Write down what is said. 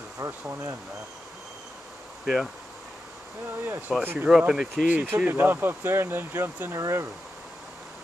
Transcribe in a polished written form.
The first one in, man. Yeah. Hell yeah. Well, she grew up in the Keys. She took a dump up there and then jumped in the river.